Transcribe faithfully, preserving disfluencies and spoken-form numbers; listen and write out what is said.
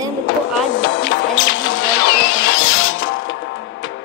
मेरे को आज इस एनर्जी बॉल को।